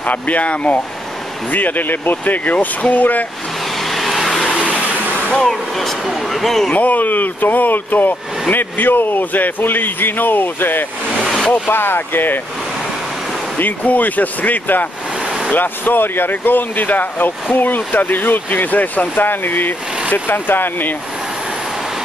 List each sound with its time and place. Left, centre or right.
0.0 s speech: left
3.8 s vehicle: centre
4.6 s vehicle: right
5.3 s speech: centre
5.8 s speech: centre
6.7 s speech: left
13.6 s speech: left
15.2 s vehicle: centre
15.5 s speech: left